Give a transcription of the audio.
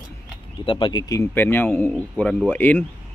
Kita pakai kingpinnya ukuran 2 in.